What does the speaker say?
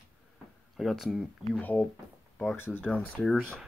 I got some U-Haul boxes downstairs.